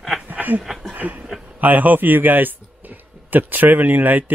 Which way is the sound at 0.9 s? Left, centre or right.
Right.